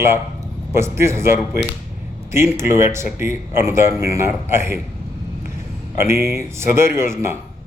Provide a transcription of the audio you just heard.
1,35,000 रुपये 3 किलोवॅटसाठी अनुदान मिळणार आहे. आणि सदर योजना.